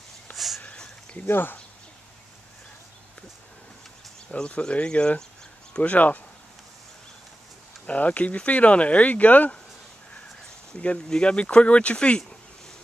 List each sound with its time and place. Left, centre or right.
0.3 s a sound: left
1.2 s speech: left
4.4 s speech: left
7.8 s speech: left
10.7 s speech: left